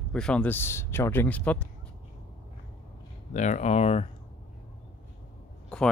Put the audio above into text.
We found this charging spot. There are quite